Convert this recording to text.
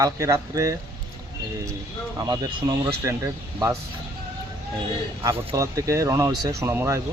কালকে রাত্রে আমাদের সোনামুড়া স্ট্যান্ডের বাস আগরতলার থেকে রওনা হয়েছে, সোনামুড়া আইব।